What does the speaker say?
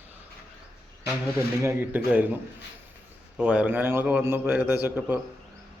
അങ്ങനെ പെൻഡിങ് ആക്കി ഇട്ടേക്കായിരുന്നു. ഇപ്പോൾ വയറും കാര്യങ്ങളൊക്കെ വന്നപ്പോൾ ഏകദേശമൊക്കെ ഇപ്പോൾ.